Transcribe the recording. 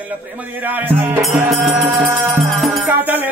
ప్రేమ తీరాలి.